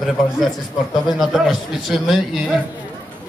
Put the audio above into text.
Rywalizacji sportowej, natomiast ćwiczymy i